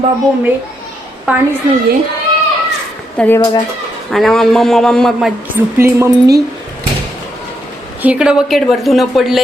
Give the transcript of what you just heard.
बोंबे, पाणीच नाहीये. तर हे बघा, आणि मम्मा मम्मा माझी झोपली मम्मी. इकडं बकेट भर धुणं पडलंय.